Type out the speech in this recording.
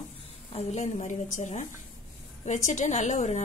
அதில் இந்த மாதிரி வச்சிடுறேன். வச்சுட்டு நல்ல ஒரு